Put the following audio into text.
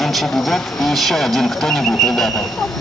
Идет и еще один кто-нибудь, ребята.